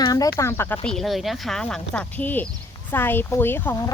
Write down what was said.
น้ำได้ตามปกติเลยนะคะ หลังจากที่ใส่ปุ๋ยของ